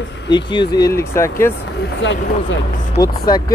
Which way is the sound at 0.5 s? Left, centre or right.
Centre.